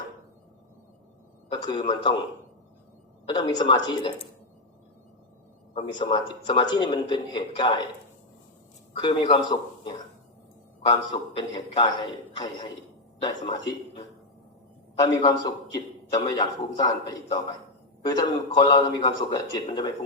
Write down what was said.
ก็คือมันต้องมีสมาธิแหละ มันมีสมาธิสมาธินี่มันเป็นเหตุใกล้ คือมีความสุขเนี่ย ความสุขเป็นเหตุใกล้ให้ได้สมาธินะ ถ้ามีความสุขจิตจะไม่อยากฟุ้งซ่านไปอีกต่อไปคือถ้าคนเรามีความสุขเนี่ยจิตมันจะไม่ฟุ้ง